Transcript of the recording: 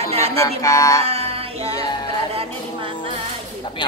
Keberadaannya di mana ya? Iya. Keberadaannya di mana gitu. Tapi.